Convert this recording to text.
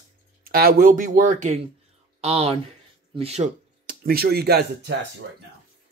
I will be working on, let me show you guys the chassis right now.